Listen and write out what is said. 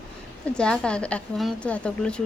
তো যাক, এখন তো এতগুলো চুড়ি।